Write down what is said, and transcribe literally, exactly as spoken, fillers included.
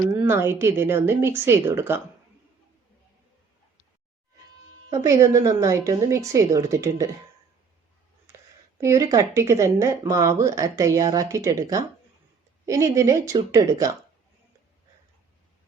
നന്നായിട്ട് ഇതിനെ ഒന്ന് മിക്സ് ചെയ്ത് കൊടുക്കാം. അപ്പോൾ ഇതൊന്ന് നന്നായിട്ടൊന്ന് മിക്സ് ചെയ്ത് കൊടുത്തിട്ടുണ്ട്. അപ്പോൾ ഈ ഒരു കട്ടിക്ക് തന്നെ മാവ് തയ്യാറാക്കിയിട്ടെടുക്കാം. ഇനി ഇതിനെ ചുട്ടെടുക്കാം.